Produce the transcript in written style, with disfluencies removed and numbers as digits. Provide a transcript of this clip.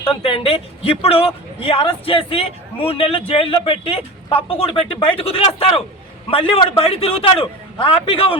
అండి. ఇప్పుడు ఈ అరెస్ట్ చేసి 3 నెలలు జైల్లో పెట్టి పప్పు కూడా పెట్టి బయటకు వదిలేస్తారు. మళ్ళీ వాడు బయట తిరుగుతాడు హ్యాపీగా.